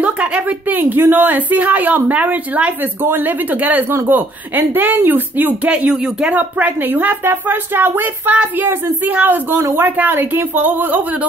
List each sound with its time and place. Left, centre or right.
0.0 s a woman's voice: centre
5.8 s speech: centre
6.3 s a woman's voice: centre